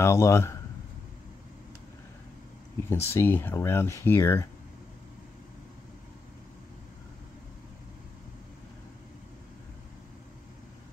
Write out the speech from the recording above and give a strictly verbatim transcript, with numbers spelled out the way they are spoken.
I'll, uh, you can see around here.